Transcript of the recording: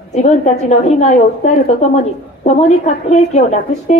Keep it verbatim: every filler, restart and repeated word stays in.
自分たちの被害を訴えるとともに、共に核兵器をなくして。